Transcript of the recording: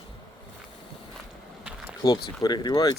Хлопці перегріваються.